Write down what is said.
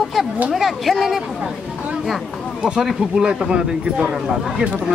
मुख्य भूमिका खेल्ने नै फुपू यहाँ। कसरी फुपूलाई तपाईँहरूले इङ्गित गरिरहनु भएको छ? के छ?